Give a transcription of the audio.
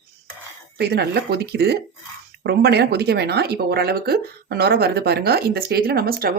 இப்போ இது நல்லா கொதிக்குது. ரொம்ப நேரம் கொதிக்க வேணாம். இப்போ ஓரளவுக்கு நுர வருது பாருங்க. இந்த ஸ்டேஜில் நம்ம ஸ்டவ்